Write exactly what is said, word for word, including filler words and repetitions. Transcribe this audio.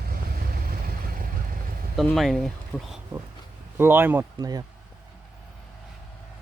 ต้นไม้นี่ ลอยหมดนะครับ